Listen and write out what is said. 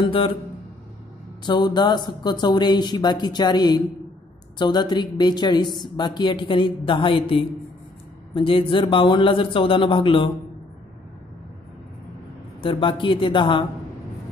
नंतर 14 सक्क 84, बाकी 4 येईल. 14 त्रिक 42, बाकी या ठिकाणी 10 येते. म्हणजे जर 52ला जर 14नं भागलं तर बाकी येते 10.